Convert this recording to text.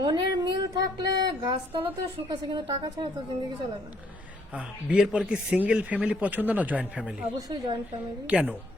মনের মিল থাকলে গাছতলাতেও সুখ আছে, কিন্তু টাকা ছাড়া তো জিন্দগি চলে না। বিয়ের পর কি সিঙ্গেল ফ্যামিলি পছন্দ না জয়েন্ট ফ্যামিলি? অবশ্যই জয়েন্ট ফ্যামিলি। কেন?